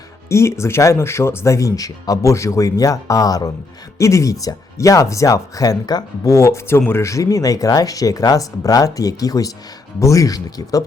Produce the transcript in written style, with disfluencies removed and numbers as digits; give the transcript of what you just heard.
І, звичайно, що з Да Вінчі, або ж його ім'я Аарон. І дивіться, я взяв Хенка, бо в цьому режимі найкраще якраз брати якихось ближників. Тобто